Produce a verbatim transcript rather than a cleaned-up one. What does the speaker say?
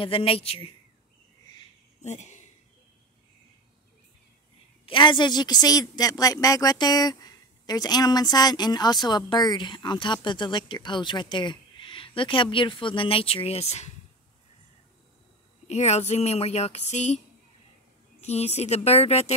Of the nature. But guys, as you can see, that black bag right there, there's an animal inside and also a bird on top of the electric poles right there. Look how beautiful the nature is. Here, I'll zoom in where y'all can see. Can you see the bird right there?